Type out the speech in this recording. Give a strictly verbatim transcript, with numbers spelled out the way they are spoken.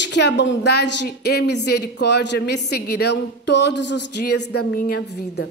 Que a bondade e misericórdia me seguirão todos os dias da minha vida.